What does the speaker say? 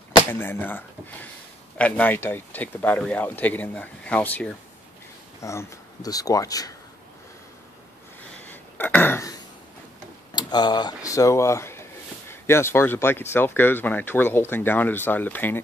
And then at night I take the battery out and take it in the house here, the Squatch. Yeah, as far as the bike itself goes, when I tore the whole thing down, I decided to paint it.